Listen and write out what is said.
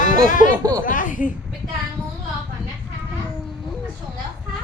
ไปกางมุ้งรอก่อนนะคะ มุ้งมาส่งแล้วค่ะ